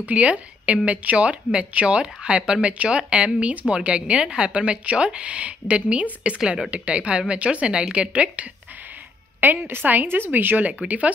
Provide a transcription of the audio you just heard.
Nuclear, immature, mature, hypermature. M means Morgagnian, and hypermature, that means sclerotic type. Hypermature, senile cataract. And signs is visual acuity. First